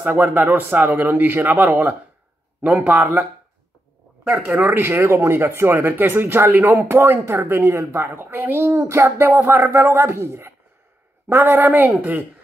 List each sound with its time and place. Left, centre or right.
0.1 s speech: right
4.3 s a woman's voice: right
9.3 s speech: right